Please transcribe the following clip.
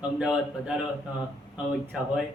અમદાવાદ પધારો, ઈચ્છા હોય.